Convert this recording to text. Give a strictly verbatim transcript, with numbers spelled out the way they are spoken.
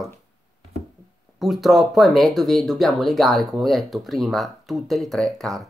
Purtroppo, ahimè, dove dobbiamo legare, come ho detto prima, tutte le tre carte.